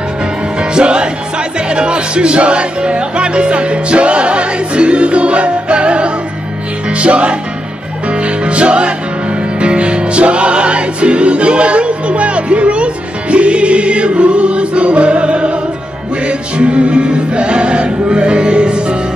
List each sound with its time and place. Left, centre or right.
0.6 s music: right